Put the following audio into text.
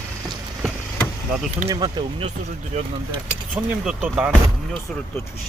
나도 손님한테 음료수를 드렸는데 손님도 또 나한테 음료수를 또 주시.